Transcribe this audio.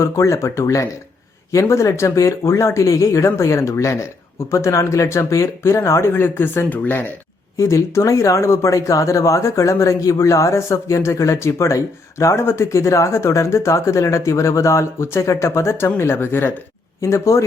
கொல்லப்பட்டுள்ளனர். 80 லட்சம் பேர் உள்நாட்டிலேயே இடம்பெயர்ந்துள்ளனர். 34 லட்சம் பேர் பிற நாடுகளுக்கு சென்றுள்ளனர். இதில் துணை ராணுவ படைக்கு ஆதரவாக களமிறங்கியுள்ள RSF என்ற கிளர்ச்சி படை ராணுவத்துக்கு எதிராக தொடர்ந்து தாக்குதல் நடத்தி வருவதால் உச்சகட்ட பதற்றம் நிலவுகிறது. இந்த போரில்